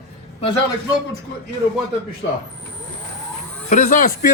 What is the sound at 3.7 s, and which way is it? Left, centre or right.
Speech, left.